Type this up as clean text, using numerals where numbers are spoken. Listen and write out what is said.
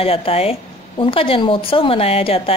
जाता है, उनका जन्मोत्सव मनाया जाता।